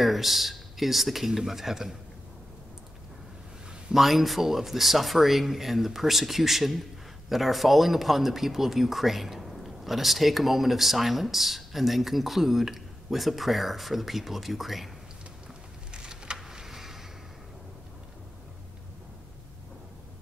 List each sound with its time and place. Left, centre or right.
0.0 s speech: centre
3.9 s speech: centre
15.9 s a sound: centre
16.3 s vehicle: centre